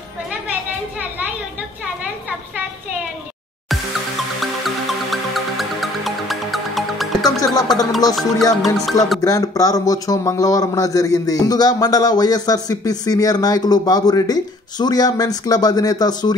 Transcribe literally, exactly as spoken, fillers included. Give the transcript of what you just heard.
మన Betamcherla YouTube channel subscribe చేయండి. బేతంచెర్ల పట్టణంలో సూర్య men's club grand ప్రారంభోత్సవం మంగళవారం జరిగింది. ముందుగా మండల వైఎస్ఆర్సీపీ సీనియర్ నాయకులు బాబురెడ్డి, సూర్య మెన్స్ క్లబ్ అధినేత సూర్య.